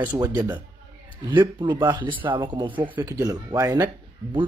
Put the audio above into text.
Su wajjada lépp lu baax lislaama ko moom, foo ko fekk jëlal, waaye nag bul.